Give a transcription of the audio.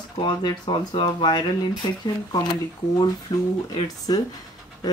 Cause it's also a viral infection, commonly cold, flu. It's